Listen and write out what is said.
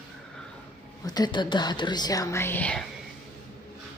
Вот это да, друзья мои.